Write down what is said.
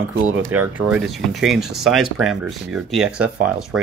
Cool about the ArcDroid is you can change the size parameters of your DXF files right